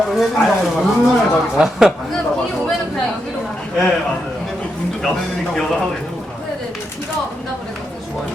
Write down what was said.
비 오면은 그냥 여기로 가요. 네, 맞아요. 역시 기억을 하고 계셨구나. 네네네. 비가 온다 그래가지고.